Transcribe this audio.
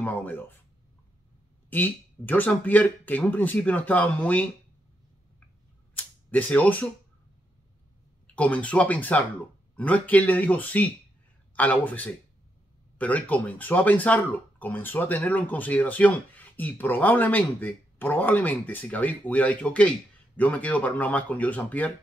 Nurmagomedov. Y Georges St. Pierre, que en un principio no estaba muy deseoso, comenzó a pensarlo. No es que él le dijo sí a la UFC, pero él comenzó a pensarlo, comenzó a tenerlo en consideración y probablemente, si Khabib hubiera dicho, ok, yo me quedo para una más con Georges St. Pierre,